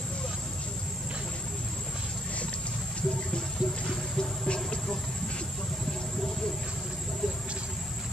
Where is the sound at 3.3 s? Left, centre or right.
Left.